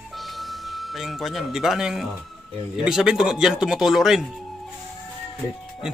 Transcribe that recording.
Yung kwan yan, di ba? Ano yung ibig sabihin, yan tumutulo rin.